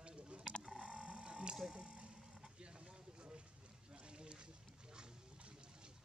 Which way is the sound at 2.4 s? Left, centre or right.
Right.